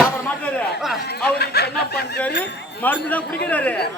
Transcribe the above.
சாப்பிட மாட்டாரு. அவரு இப்ப என்ன பண்றாரு? மருந்து தான் குடிக்கிறாரு.